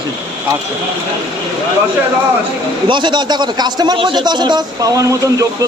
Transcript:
আচ্ছা, 10-এ 10। 10-এ 10। দেখো, কাস্টমার বলছে 10-এ 10। পাওয়ার মতন যোগ্য।